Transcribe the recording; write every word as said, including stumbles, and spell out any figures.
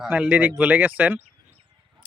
আপনার লিরিক ভুলে গেছেন।